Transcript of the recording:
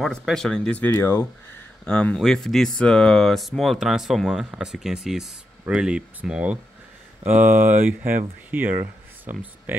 More special in this video, with this small transformer, as you can see, it's really small. You have here some